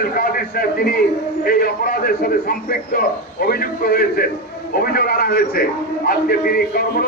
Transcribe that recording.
কাদের সাহেব, যিনি এই অপরাধের সাথে সম্পৃক্ত অভিযুক্ত হয়েছেন, অভিযোগ আনা হয়েছে, আজকে তিনি কর্মরত।